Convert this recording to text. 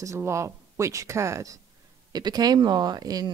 As a law, which occurred. It became law in.